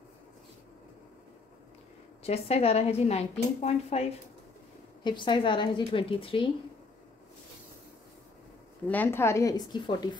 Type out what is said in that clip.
Chest size आ रहा है जी 19.5, hip size आ रहा है जी 23, लेंथ आ रही है इसकी 44।